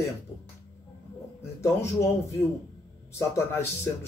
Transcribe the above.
Tempo. Então João viu Satanás sendo